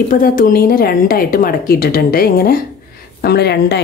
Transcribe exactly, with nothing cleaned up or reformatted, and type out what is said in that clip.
ഇപ്പോൾ ഇതാ തുണീനെ രണ്ടായിട്ട് മടക്കിയിട്ടിട്ടുണ്ട്. ഇങ്ങനെ നമ്മൾ രണ്ടായിട്ട്.